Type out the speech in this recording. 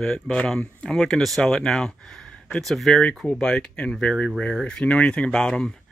But I'm looking to sell it now. It's a very cool bike and very rare. If you know anything about them,